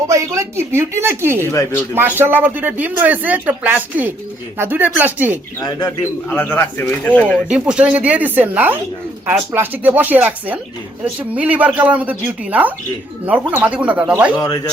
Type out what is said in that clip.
ও ভাই, এগুলো কি বিউটি নাকি? জি ভাই, বিউটি। মার্শাল্লাহ, আবার দুইটা ডিম রয়েছে, একটা প্লাস্টিক না দুইটা প্লাস্টিক? হ্যাঁ, এটা ডিম আলাদা রাখছে আমি, এই যে ও, ডিম পোস্টারিং দিয়ে দিচ্ছেন না, আর প্লাস্টিক দিয়ে বসিয়ে রাখছেন। এটা হচ্ছে মিলিবার কালার মধ্যে বিউটি না? জি। নরকুন্ডা মাদিকুন্ডা দাদা ভাই? নর এই যে।